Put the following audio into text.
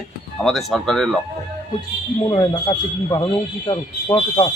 আমাদের সরকারের লক্ষ্য। বলছি, কি মনে হয়, নাকা চেকিং বাড়ানো উচিত আরও করাতে?